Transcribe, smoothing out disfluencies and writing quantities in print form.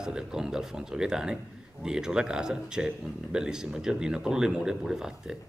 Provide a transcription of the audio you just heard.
Del conte Alfonso Gaetani, dietro la casa c'è un bellissimo giardino con le mura pure fatte.